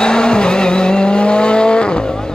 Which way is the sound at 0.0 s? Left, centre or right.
Left.